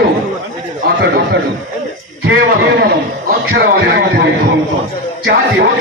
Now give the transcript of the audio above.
అతడు కేవలం అక్షరం అనే ఆయుధంతో జాతి.